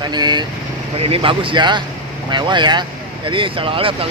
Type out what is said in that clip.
Ini bagus ya, mewah ya. Jadi seolah-olah.